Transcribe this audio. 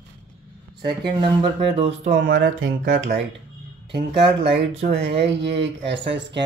Second number पे दोस्तों हमारा thinker light. Thinker light जो है ये एक ऐसा स्कैनर।